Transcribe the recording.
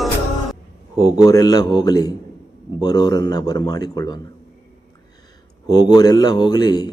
ಹೋಗೋರೆಲ್ಲ ಹೋಗಲಿ, ಬರೋರನ್ನು ಬರಮಾಡಿಕೊಳ್ಳೋಣ. ಹೋಗೋರೆಲ್ಲ ಹೋಗಲಿ.